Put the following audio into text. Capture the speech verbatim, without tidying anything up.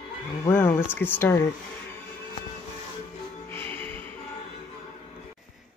Well, let's get started.